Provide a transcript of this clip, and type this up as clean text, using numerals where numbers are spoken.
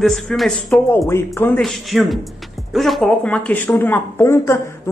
Desse filme é Stowaway, Clandestino. Eu já coloco uma questão de uma ponta de